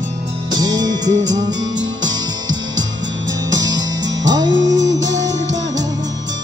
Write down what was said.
Ay.